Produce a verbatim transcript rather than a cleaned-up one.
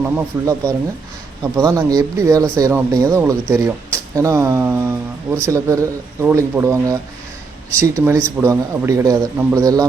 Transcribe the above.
பண்ணாமல் ஃபுல்லாக பாருங்கள். அப்போ தான் நாங்கள் எப்படி வேலை செய்கிறோம் அப்படிங்கிறது உங்களுக்கு தெரியும். ஏன்னா ஒரு சில பேர் ரோலிங் போடுவாங்க, ஷீட்டு மெலிசு போடுவாங்க. அப்படி கிடையாது. நம்மளது எல்லாம்.